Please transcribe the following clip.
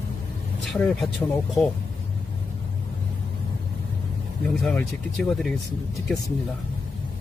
차를 받쳐놓고 영상을 찍겠습니다.